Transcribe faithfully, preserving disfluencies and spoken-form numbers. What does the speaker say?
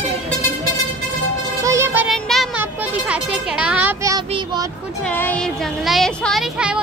तो ये बरंडा हम आपको दिखाते हैं। यहाँ पे अभी बहुत कुछ है, ये जंगला, ये सॉरी है।